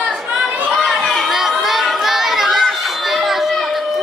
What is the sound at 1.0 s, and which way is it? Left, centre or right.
Chatter, centre.